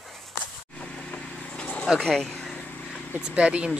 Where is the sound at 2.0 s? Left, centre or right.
Centre.